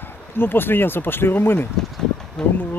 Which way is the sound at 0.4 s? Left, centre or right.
Left.